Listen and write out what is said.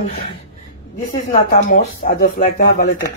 This is not a must. I just like to have a little.